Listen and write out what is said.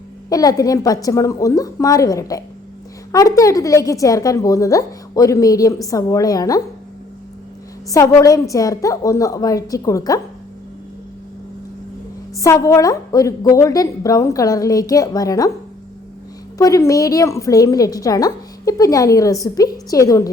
എല്ലാത്തിന്റെയും പച്ചമണം ഒന്ന് മാറി വരട്ടെ. അടുത്തായിട്ട് ഇതിലേക്ക് ചേർക്കാൻ പോകുന്നത് ഒരു മീഡിയം സവോളയാണ്. സവോളയും ചേർത്ത് ഒന്ന് വഴറ്റി കൊടുക്കാം. സവോള ഒരു ഗോൾഡൻ ബ്രൗൺ കളറിലേക്ക് വരണം. ഇപ്പോൾ ഒരു മീഡിയം ഫ്ലെയിമിലിട്ടിട്ടാണ് ഇപ്പോൾ ഞാൻ ഈ റെസിപ്പി ചെയ്തുകൊണ്ടിരിക്കുന്നത്.